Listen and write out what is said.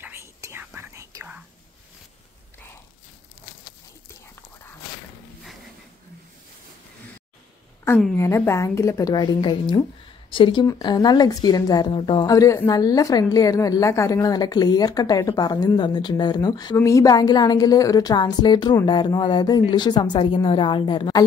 Wait ചെയ്യാൻ പറഞ്ഞേക്കുവാ. Wait ചെയ്യാൻ കൂടാ. അങ്ങനെ ബാങ്കിലെ പരിപാടിയും കഴിഞ്ഞു. ശരിക്കും നല്ല എക്സ്പീരിയൻസ് ആയിരുന്നു കേട്ടോ. അവർ നല്ല ഫ്രണ്ട്ലി ആയിരുന്നു. എല്ലാ കാര്യങ്ങളും നല്ല ക്ലിയർ കട്ടായിട്ട് പറഞ്ഞും തന്നിട്ടുണ്ടായിരുന്നു. അപ്പം ഈ ബാങ്കിലാണെങ്കിൽ ഒരു ട്രാൻസ്ലേറ്ററും ഉണ്ടായിരുന്നു, അതായത് ഇംഗ്ലീഷ് സംസാരിക്കുന്ന ഒരാളുണ്ടായിരുന്നു.